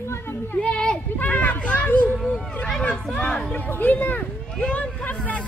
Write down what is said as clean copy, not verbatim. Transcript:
Yes. You won't come back.